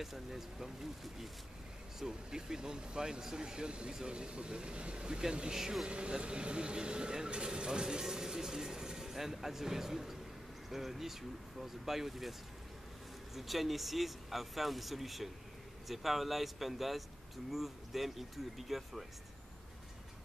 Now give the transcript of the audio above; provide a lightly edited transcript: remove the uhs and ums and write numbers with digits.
Less and less bamboo to eat. So, if we don't find a solution to resolve this problem, we can be sure that it will be the end of this species and as a result an issue for the biodiversity. The Chinese have found a solution. They paralyze pandas to move them into a bigger forest.